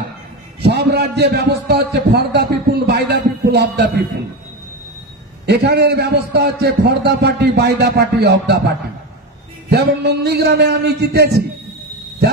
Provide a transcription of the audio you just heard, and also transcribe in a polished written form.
সব রাজ্যে ব্যবস্থা হচ্ছে for the people, by the people, of the people. এখানের ব্যবস্থা হচ্ছে for the party, by the party, of the party. যেমন নন্দীগ্রামে আমি জিতেছি।